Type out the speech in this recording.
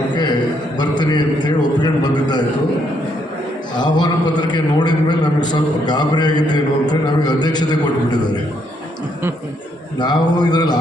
ಬರ್ತೀನಿ ಅಂತೇಳಿ ಒಪ್ಕೊಂಡು ಬಂದಿದ್ದಾಯಿತು. ಆಹ್ವಾನ ಪತ್ರಿಕೆ ನೋಡಿದ ಮೇಲೆ ನಮಗೆ ಸ್ವಲ್ಪ ಗಾಬರಿ ಆಗಿದ್ದೇನು ಅಂತೇಳಿ ನಮಗೆ ಅಧ್ಯಕ್ಷತೆ ಕೊಟ್ಬಿಟ್ಟಿದ್ದಾರೆ. ನಾವು ಇದರಲ್ಲಿ.